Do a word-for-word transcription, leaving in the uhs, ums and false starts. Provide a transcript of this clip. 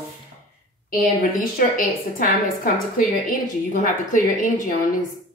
And release your ex. The time has come to clear your energy. You're gonna have to clear your energy on this.